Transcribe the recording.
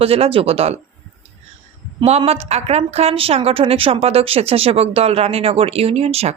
উপজেলা যুবদল। মোহাম্মদ আকরাম খান, সাংগঠনিক সম্পাদক, স্বেচ্ছাসেবক দল, রানীনগর ইউনিয়ন শাখা।